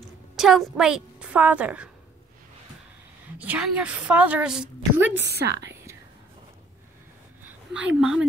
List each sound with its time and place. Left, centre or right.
0.4 s a woman's voice: centre
3.3 s a woman's voice: centre
5.1 s a woman's voice: right
8.0 s a woman's voice: centre